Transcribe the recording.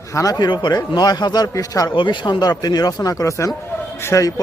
হানাফির উপরে 9000 পৃষ্ঠার অভিসন্দর্ভ তিনি রচনা করেছেন। সেই।